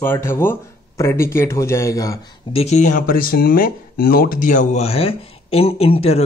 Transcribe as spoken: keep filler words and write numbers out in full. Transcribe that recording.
Part है वो predicate हो जाएगा। देखिए यहाँ पर इसमें नोट दिया हुआ है, इन इंटर।